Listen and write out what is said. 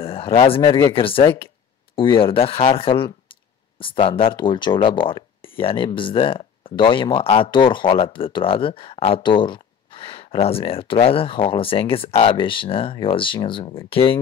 Razmerga kirsak, u yerda har xil standart o'lchovlar bor. Ya'ni bizda doimo A4 holatida turadi. A4 razmeri turadi. Xohlasangiz A5 ni yozishingiz mumkin. Keyingi.